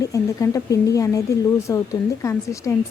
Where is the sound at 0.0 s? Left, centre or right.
Centre.